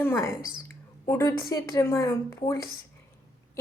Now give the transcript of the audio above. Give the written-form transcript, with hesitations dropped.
Тримаюсь. У руці тримаю пульс.